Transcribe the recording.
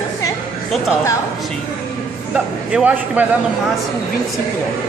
Né? Total. Total? Sim. Eu acho que vai dar no máximo 25 dólares.